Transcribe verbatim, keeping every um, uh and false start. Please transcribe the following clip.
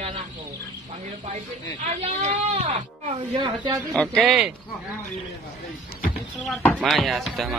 Anakku panggil Pak Ipin. Ayah. Oh iya, hati-hati. Oke. Maya sudah.